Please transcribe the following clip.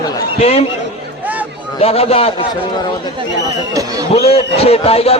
Team. দেখা যাক bullet সে tiger.